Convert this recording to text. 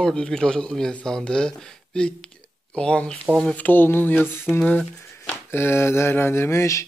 Düzgün çalışan bir insandı. Bir Ohan Osman Müftüoğlu'nun yazısını değerlendirmiş.